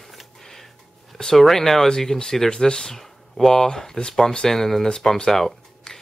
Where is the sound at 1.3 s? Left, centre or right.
Centre.